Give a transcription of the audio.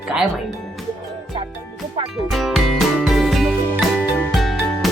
काय माहित. पाठवतो.